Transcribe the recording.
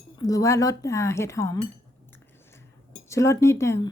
หรือว่ารสเห็ดหอม ชูรสนิดนึง